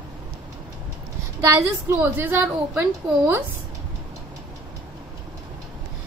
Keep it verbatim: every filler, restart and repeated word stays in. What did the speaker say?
Guys, this closes our open pores.